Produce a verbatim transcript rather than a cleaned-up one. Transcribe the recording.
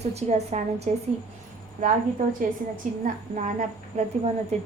శుచిగా స్నానం చేసి రాగితో చేసిన చిన్న నాణ ప్రతిమను తెచ్చి.